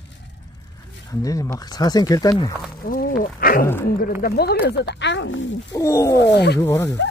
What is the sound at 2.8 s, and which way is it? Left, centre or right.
Wild animals, left.